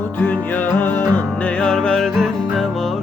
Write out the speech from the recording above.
Dünya ne yar verdin ne.